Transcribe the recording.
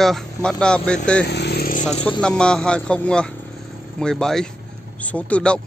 Mazda BT sản xuất năm 2017, số tự động.